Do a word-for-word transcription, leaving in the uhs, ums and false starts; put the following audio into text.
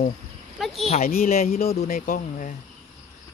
เมื่อกี้ ถ่ายนี่เลยฮีโร่ดูในกล้องเลย